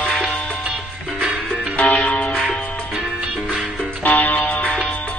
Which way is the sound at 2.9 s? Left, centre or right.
Centre.